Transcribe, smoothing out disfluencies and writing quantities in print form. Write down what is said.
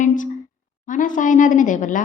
Friends, మన సాయినాథుని దయవల్ల.